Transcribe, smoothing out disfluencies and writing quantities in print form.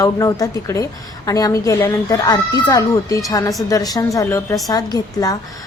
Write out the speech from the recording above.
नव्हता तिकडे. आणि आम्ही गेल्यानंतर आरती चालू होती, छान असं दर्शन झालं, प्रसाद घेतला.